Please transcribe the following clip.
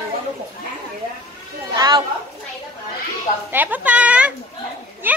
Đâu? Đẹp quá ta.